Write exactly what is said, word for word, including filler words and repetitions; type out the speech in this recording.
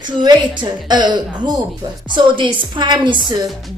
Create a group so this prime minister.